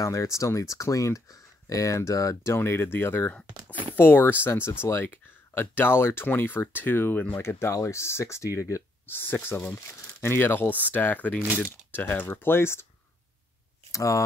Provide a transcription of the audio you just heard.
Down there, it still needs cleaned, and donated the other 4 since it's like $1.20 for 2 and like $1.60 to get 6 of them. And he had a whole stack that he needed to have replaced.